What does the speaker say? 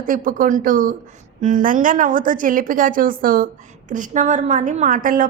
తిప్పుకుంటూ అందంగా నవ్వుతూ చిలిపిగా చూస్తూ కృష్ణవర్మని మాటల్లో.